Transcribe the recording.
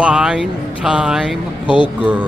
Fine Time Poker.